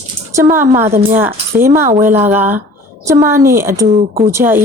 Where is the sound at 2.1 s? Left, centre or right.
Centre.